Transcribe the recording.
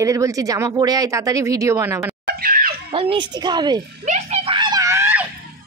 এদের বলছি জামা পরে আয় তাড়াতাড়ি, ভিডিও বানাবো। বল মিষ্টি খাবে। মিষ্টি খাবে।